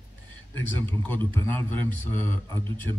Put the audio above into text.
De exemplu, în codul penal vrem să aducem